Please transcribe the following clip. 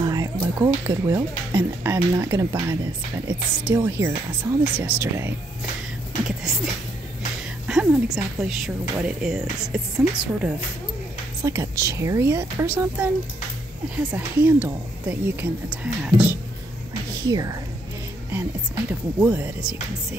My local Goodwill, and I'm not going to buy this, but it's still here. I saw this yesterday. Look at this thing. I'm not exactly sure what it is. It's some sort of, it's like a chariot or something. It has a handle that you can attach right here, and it's made of wood, as you can see.